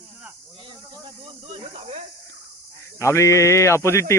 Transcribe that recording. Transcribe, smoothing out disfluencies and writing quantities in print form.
आपली opposite team.